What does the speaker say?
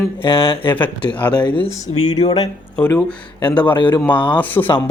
Effect, അതായത് വീഡിയോയുടെ ഒരു എന്താ പറയുക, ഒരു മാസ് സംഭവം.